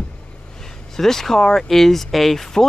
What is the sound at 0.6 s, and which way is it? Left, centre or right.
Speech, centre.